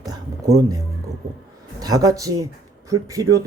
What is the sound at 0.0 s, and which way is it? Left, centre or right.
Music, centre.